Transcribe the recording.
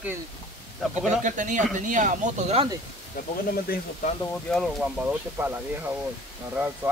Tampoco no. Que tenía moto grande. Tampoco no me estés insultando vos, diablo, guambadote para la vieja vos. Agarrar.